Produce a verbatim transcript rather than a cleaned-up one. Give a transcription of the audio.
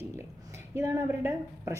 ഇതാണ് അവരുടെ പ്രശ്നം.